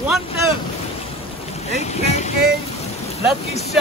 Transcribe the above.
Wonder, AKA Lucky.